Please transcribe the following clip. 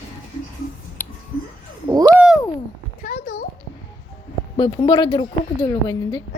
오! 타도? 뭐야, 봄바라디로 크로코딜로가 있는데?